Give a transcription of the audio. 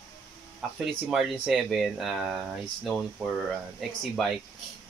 Actually, si Marlin 7 is known for an XC bike.